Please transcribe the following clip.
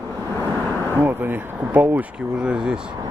Вот они, куполочки уже здесь.